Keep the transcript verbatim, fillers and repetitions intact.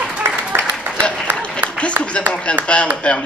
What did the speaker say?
Qu'est-ce que vous êtes en train de faire, le Père?